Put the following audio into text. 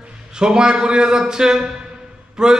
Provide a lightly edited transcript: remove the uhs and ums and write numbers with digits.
সময় গড়িয়ে যাচ্ছে।